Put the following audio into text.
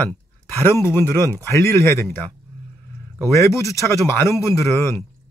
다른 부분들은 관리를 해야 됩니다. 그러니까 외부 주차가 좀 많은 분들은